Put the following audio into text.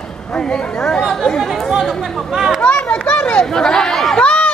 ¡Corre, corre! ¡Corre!